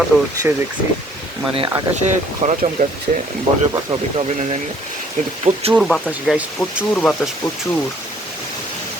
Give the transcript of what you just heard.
তো হচ্ছে দেখছি, মানে আকাশে খরা চমকাচ্ছে, বজ্রপাত হবে কি হবে না জানি না, কিন্তু প্রচুর বাতাস গাইস, প্রচুর বাতাস, প্রচুর।